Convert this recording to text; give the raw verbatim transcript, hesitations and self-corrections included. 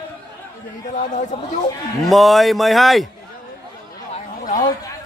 mười mười hai.